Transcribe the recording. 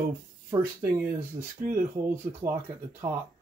First thing is the screw that holds the clock at the top.